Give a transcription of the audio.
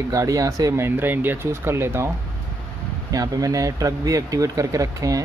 गाड़ी यहाँ से महिंद्रा इंडिया चूज़ कर लेता हूँ। यहाँ पे मैंने ट्रक भी एक्टिवेट करके रखे हैं।